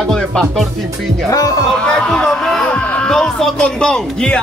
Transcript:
De pastor sin piña. ¿Por qué tu mamá no usó condón? Yeah.